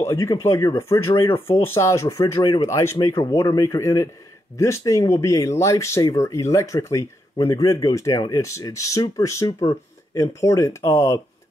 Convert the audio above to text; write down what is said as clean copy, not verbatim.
You can plug your refrigerator, full-size refrigerator with ice maker, water maker in it. This thing will be a lifesaver electrically when the grid goes down. It's super, super important.